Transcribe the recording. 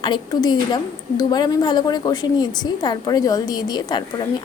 আরেকটু দিয়ে দিলাম। দুবার আমি ভালো করে কষে নিয়েছি, তারপরে জল দিয়ে দিয়ে তারপর আমি।